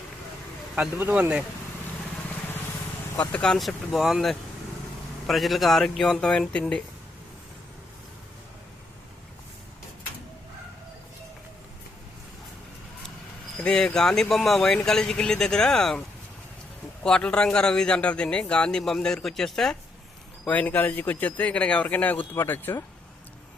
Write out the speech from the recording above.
అద్భుతం ఉంది. కొత్త కాన్సెప్ట్ బాగుంది. ప్రజలకు ఆరోగ్యవంతమైన తిండి. ఇది గాంధీ బొమ్మ వైన్ కాలేజీకి వెళ్ళి దగ్గర కోటల రంగారావు వీధి అంటారు దీన్ని. గాంధీ బొమ్మ దగ్గరికి వచ్చేస్తే, వైన్ కాలేజీకి వచ్చేస్తే ఇక్కడ ఎవరికైనా గుర్తుపట్టవచ్చు.